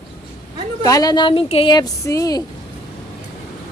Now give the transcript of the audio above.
Ano ba? Kala namin KFC.